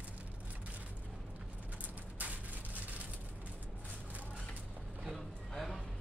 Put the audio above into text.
चलो आया।